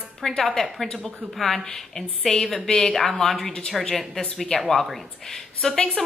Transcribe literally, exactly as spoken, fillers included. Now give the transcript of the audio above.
Print out that printable coupon and save big on laundry detergent this week at Walgreens. So thanks so